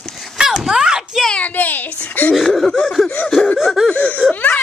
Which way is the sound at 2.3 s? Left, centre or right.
Centre.